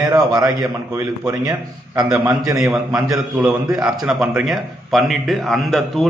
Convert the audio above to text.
நேராக வராகி அம்மன் கோவிலுக்கு போறீங்க. அந்த மஞ்சள் தூளை வந்து அர்ச்சனை பண்றீங்க. பண்ணிட்டு அந்த தூள்.